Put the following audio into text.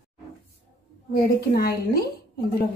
వేడెక్కిన ఆయిల్ని ఇందులో.